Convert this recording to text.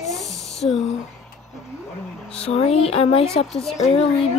So, sorry, I might stop this early.